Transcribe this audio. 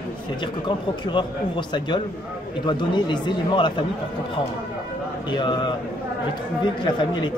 C'est-à-dire que quand le procureur ouvre sa gueule, il doit donner les éléments à la famille pour comprendre. Et j'ai trouvé que la famille, elle était